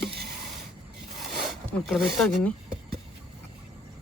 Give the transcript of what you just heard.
ఇక్కడ పెట్టా గిన్ని.